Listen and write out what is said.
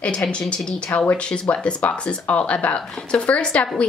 Attention to detail, which is what this box is all about. So first up, we